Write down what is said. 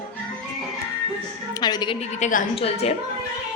আর ওইদিকে টিভিতে গান চলছে।